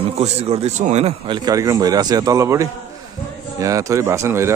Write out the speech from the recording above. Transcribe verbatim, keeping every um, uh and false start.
हामी कोसिस गर्दैछौँ होइन। अहिले कार्यक्रम भइरहेको छ यहाँ तलपट्टि, यहाँ थोरै भाषण भइरहेको।